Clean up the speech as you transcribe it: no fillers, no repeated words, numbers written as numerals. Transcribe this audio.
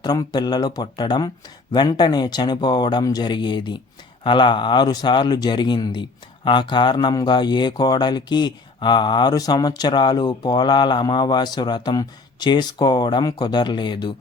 పిల్లలు పుట్టడం, వెంటనే చనిపోవడం జరిగేది. అలా 6 సార్లు జరిగింది. ఆ కారణంగా ఏ కోడలికి ఆ 6 సంవత్సరాలు పోలాల అమావాస్య వ్రతం చేసుకోవడం కుదరలేదు.